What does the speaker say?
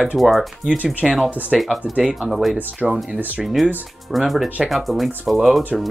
To our YouTube channel to stay up to date on the latest drone industry news. Remember to check out the links below to